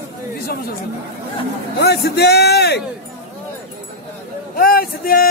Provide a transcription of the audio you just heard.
কি সমস্যা? এই সিদ্দিক, এই সিদ্দিক।